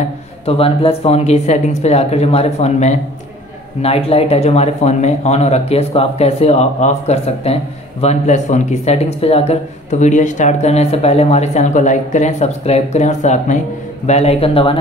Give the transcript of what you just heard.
तो one plus phone की settings पे जाकर जो हमारे फ़ोन में नाइट लाइट है जो हमारे फ़ोन में ऑन हो रखी है, इसको आप कैसे ऑफ कर सकते हैं one plus phone की सेटिंग्स पे जाकर। तो वीडियो स्टार्ट करने से पहले हमारे चैनल को लाइक करें, सब्सक्राइब करें और साथ में ही बेल आइकन दबाना।